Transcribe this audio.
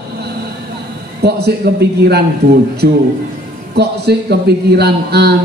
Kok sik kepikiran bojo, kok sik kepikiran.